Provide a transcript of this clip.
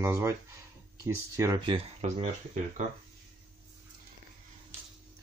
Назвать. Kiss Therapy, размер ЛК.